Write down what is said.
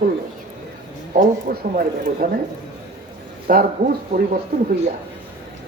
করল, অল্প সময়ের ব্যবধানে তার বুঝ পরিবর্তন হইয়া।